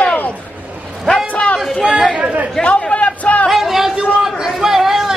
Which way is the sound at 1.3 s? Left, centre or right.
Left.